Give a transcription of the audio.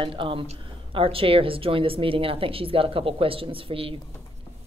And our chair has joined this meeting, and I think she's got a couple questions for you.